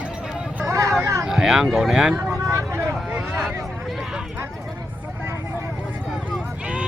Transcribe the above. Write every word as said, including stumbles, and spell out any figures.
Ayan, go na yan.